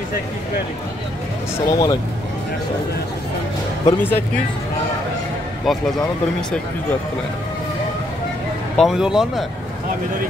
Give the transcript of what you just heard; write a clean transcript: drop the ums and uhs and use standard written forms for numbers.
1800 berdik. Assalomu alaykum. 1800? Baqlajani 1800 beribdilar. Pomidorlar ne? Pomidor.